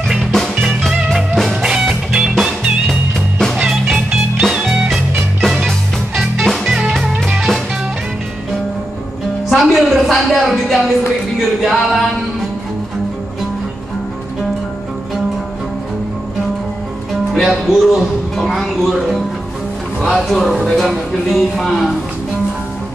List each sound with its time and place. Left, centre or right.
0.3 s music: centre
2.9 s music: centre
3.5 s music: centre
6.6 s music: centre
9.5 s music: centre
10.0 s a sound: centre
11.6 s a capella: centre
17.3 s speech: centre